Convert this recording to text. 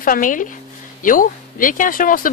Familj? Jo, vi kanske måste.